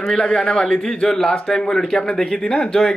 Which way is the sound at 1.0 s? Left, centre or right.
Centre.